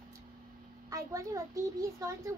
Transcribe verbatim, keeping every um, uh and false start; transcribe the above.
I wonder if B B is going to